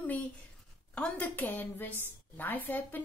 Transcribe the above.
Me on the canvas, life happened.